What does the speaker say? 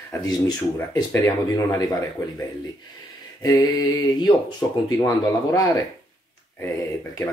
A dismisura e speriamo di non arrivare a quei livelli. Io sto continuando a lavorare perché la